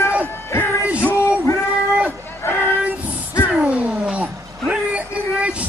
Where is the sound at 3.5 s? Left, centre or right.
Centre.